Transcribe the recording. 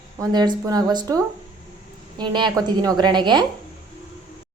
ಒಂದೆರಡು ಸ್ಪೂನ್ ಆಗುವಷ್ಟು ಎಣ್ಣೆ ಹಾಕೋತಿದ್ದೀನಿ ಒಗ್ಗರಣೆಗೆ.